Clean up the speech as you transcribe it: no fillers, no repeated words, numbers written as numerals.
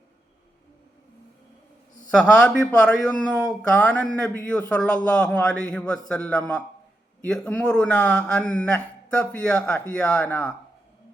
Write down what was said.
സഹാബി പറയുന്നു, കാനൻ നബിയു സല്ലല്ലാഹു അലൈഹി വസല്ലമ യഅ്മുറുനാ അൻ നഹ്തഫിയ അഹ്യാന.